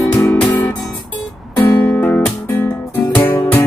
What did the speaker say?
(no speech)